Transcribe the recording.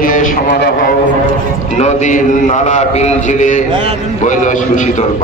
সমারোহ, নদী নালা বিল ঝিলে বইল সুশীতল।